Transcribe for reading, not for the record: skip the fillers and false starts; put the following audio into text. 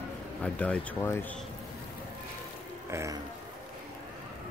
I died twice, and